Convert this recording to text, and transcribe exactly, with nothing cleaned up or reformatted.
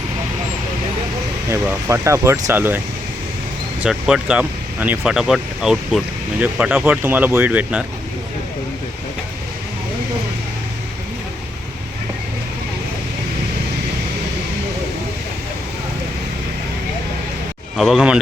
हे बघा, फटाफट चालू आहे. झटपट काम आणि फटाफट आउटपुट, म्हणजे फटाफट तुम्हाला बोईट भेटणार. हा बघा.